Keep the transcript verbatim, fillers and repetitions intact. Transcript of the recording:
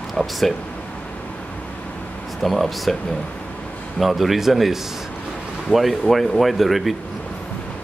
Upset. Stomach upset. Yeah. Now the reason is why why why the rabbit.